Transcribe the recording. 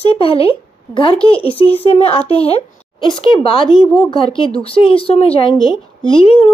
पहले घर के इसी हिस्से में आते हैं, इसके बाद ही वो घर के दूसरे हिस्सों में जाएंगे। Living room.